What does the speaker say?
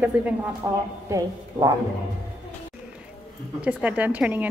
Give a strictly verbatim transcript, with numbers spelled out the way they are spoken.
Because we've been gone all day long. Just got done turning in.